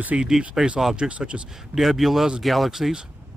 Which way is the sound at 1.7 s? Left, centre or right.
Centre.